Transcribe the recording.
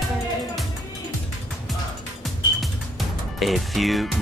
A few.